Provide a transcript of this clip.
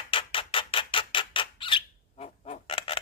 (no speech)